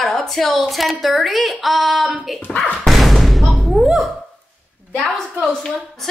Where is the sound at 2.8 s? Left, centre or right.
Centre.